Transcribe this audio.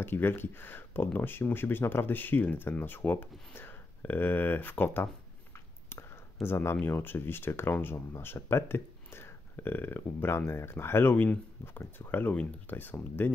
Taki wielki podnosi, musi być naprawdę silny ten nasz chłop w kota. Za nami oczywiście krążą nasze pety, ubrane jak na Halloween. No w końcu Halloween, tutaj są dynie.